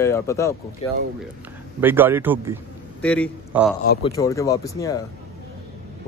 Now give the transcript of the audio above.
यार पता है आपको क्या हो गया? भाई गाड़ी ठुक गई। तेरी? हाँ, आपको छोड़ के वापस नहीं आया।